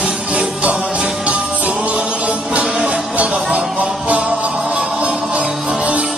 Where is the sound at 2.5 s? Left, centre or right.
Right.